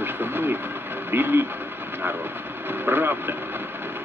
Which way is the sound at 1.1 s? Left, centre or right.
Right.